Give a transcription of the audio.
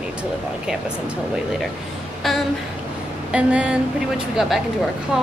Need to live on campus until way later. And then pretty much we got back into our car.